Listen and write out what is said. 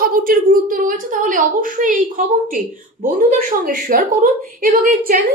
খবরটির গুরুত্ব রয়েছে, তাহলে অবশ্যই এই খবরটি বন্ধুদের সঙ্গে শেয়ার করুন এবং এই চ্যানেল।